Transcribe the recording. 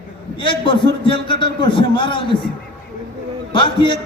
এক বছর জেল কাটার পর সে মারা গেছে। বাকি এক